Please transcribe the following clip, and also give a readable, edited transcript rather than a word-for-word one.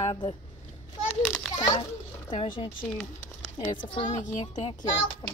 Tá? Então a gente... Essa formiguinha que tem aqui, ó.